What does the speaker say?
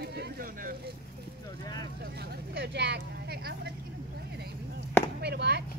Here we go now. Go, Jack. Let's go, Jack. Hey, I wasn't even playing, Amy. Wait, a what?